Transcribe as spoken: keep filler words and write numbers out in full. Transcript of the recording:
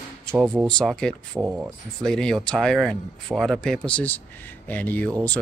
twelve volt socket for inflating your tire and for other purposes. And you also